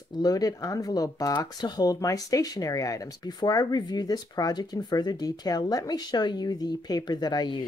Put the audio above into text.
Loaded envelope box to hold my stationery items. Before I review this project in further detail, let me show you the paper that I used.